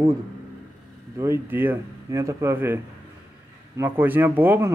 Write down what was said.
Doideira. Entra pra ver. Uma coisinha boba.